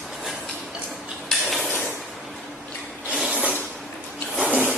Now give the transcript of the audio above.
(no speech)